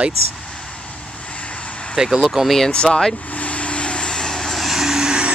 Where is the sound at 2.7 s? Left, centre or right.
Centre.